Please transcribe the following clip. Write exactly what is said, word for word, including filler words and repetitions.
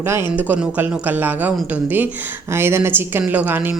ఎందుకో నూకలు నూకల్లాగా ఉంటుంది. ఏదైనా చికెన్లో కానీ.